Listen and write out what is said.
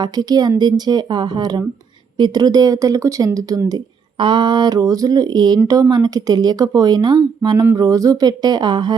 కాకికి అందించే ఆహారం పితృదేవతలకు చెందుతుంది. ఆ ఆ రోజులు ఏంటో మనకి తెలియకపోయినా మనం రోజు పెట్టే ఆహారం.